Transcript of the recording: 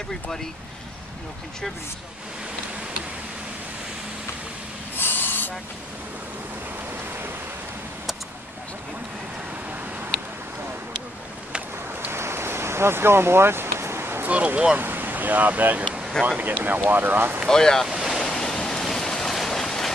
Everybody, you know, contributing. So. How's it going, boys? It's a little warm. Yeah, I bet you're wanting to get in that water, huh? Oh, yeah.